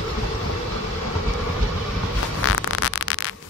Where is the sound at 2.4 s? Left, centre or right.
Left.